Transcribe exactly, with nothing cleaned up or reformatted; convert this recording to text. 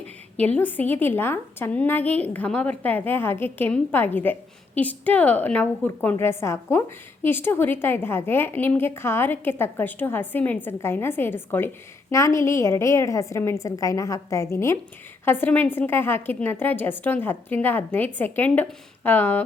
ಎಲ್ಲೂ ಸೀದಿಲ್ಲ, ಚೆನ್ನಾಗಿ ಘಮ ಬರ್ತಾ ಇದೆ, ಹಾಗೆ ಕೆಂಪಾಗಿದೆ. ಇಷ್ಟು ನಾವು ಹುರ್ಕೊಂಡ್ರೆ ಸಾಕು. ಇಷ್ಟು ಹುರಿತಾ ಇದ್ದ ಹಾಗೆ ನಿಮಗೆ ಖಾರಕ್ಕೆ ತಕ್ಕಷ್ಟು ಹಸಿ ಮೆಣಸಿನ್ಕಾಯಿನ ಸೇರಿಸ್ಕೊಳ್ಳಿ. ನಾನಿಲ್ಲಿ ಎರಡೇ ಎರಡು ಹಸಿರು ಮೆಣಸಿನ್ಕಾಯಿನ ಹಾಕ್ತಾಯಿದ್ದೀನಿ. ಹಸಿರು ಮೆಣಸಿನ್ಕಾಯಿ ಹಾಕಿದ ನಂತರ ಜಸ್ಟ್ ಒಂದು ಹತ್ತರಿಂದ ಹದಿನೈದು ಸೆಕೆಂಡ್.